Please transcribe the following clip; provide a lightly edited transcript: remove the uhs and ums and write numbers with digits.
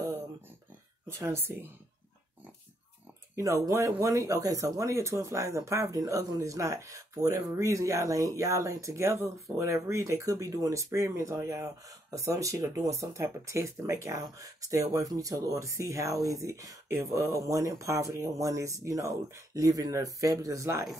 I'm trying to see. You know, okay, so one of your twin flames in poverty and the other one is not. For whatever reason, y'all ain't together. For whatever reason, they could be doing experiments on y'all or some shit, or doing some type of test to make y'all stay away from each other, or to see how is it if one in poverty and one is, you know, living a fabulous life.